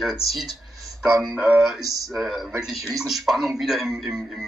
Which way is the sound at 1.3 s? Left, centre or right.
Centre.